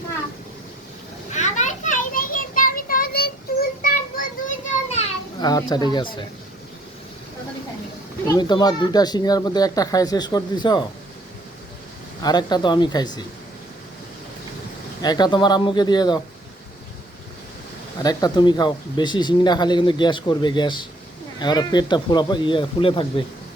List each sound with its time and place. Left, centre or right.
1.3 s children playing: left
8.3 s speech: centre
12.2 s speech: centre
15.0 s speech: centre
18.0 s speech: centre